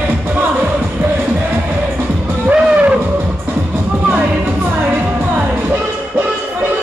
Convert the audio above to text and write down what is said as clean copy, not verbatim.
Come on. Nō mai, nō mai, nō mai.